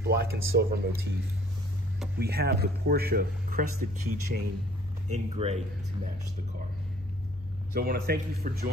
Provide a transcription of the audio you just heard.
Black and silver motif. We have the Porsche crested keychain in gray to match the car. So I want to thank you for joining.